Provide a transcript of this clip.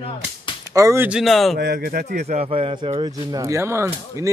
Original. Liars get a taste of fire and say original. Yeah, man. You need.